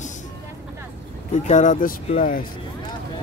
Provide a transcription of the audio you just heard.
311.